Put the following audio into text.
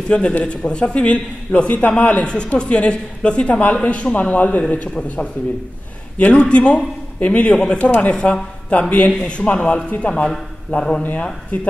Del Derecho Procesal Civil, lo cita mal en sus cuestiones, lo cita mal en su manual de Derecho Procesal Civil. Y el último, Emilio Gómez Orbaneja, también en su manual cita mal la errónea, cita